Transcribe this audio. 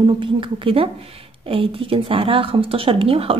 لونه pink وكده. دي كان سعرها 15 جنيه. وهقول.